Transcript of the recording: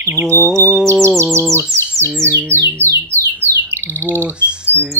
Você, você.